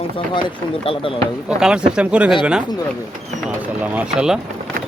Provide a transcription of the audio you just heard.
সংখ্যা অনেক সুন্দর, কালার টালার হবে। ও কালার সিস্টেম করে ফেলবে না? সুন্দর হবে। মাশাআল্লাহ মাশাআল্লাহ।